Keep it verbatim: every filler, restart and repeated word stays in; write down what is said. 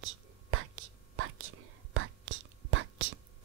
パキパキパキパキ。